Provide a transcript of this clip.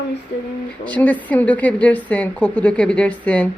İstediğimiz oldu. Şimdi sim dökebilirsin, koku dökebilirsin.